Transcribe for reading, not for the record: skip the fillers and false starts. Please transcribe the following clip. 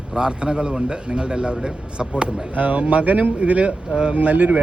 പ്രാർത്ഥനകളുമുണ്ട്. നിങ്ങളുടെ എല്ലാവരുടെയും സപ്പോർട്ടും വേണം. മകനും ഇതിൽ നല്ലൊരു.